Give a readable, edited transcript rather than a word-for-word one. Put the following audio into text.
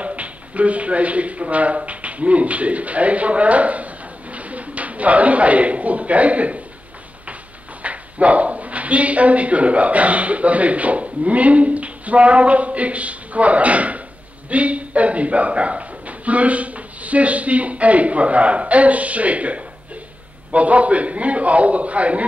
Plus 5x kwadraat min 7y kwadraat. Nou, en nu ga je even goed kijken. Nou, die en die kunnen bij elkaar. Dat levert op min 12x kwadraat. Die en die bij elkaar. Plus 16y kwadraat. En schrikken. Want dat weet ik nu al, dat ga je nu.